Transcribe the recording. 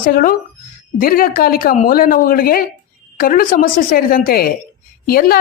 ಸಮಸ್ಯೆಗಳು, ದೀರ್ಘಕಾಲಿಕ ಮೂಲೆ ನೋವುಗಳಿಗೆ, ಕರುಳು ಸಮಸ್ಯೆ ಸೇರಿದಂತೆ ಎಲ್ಲ.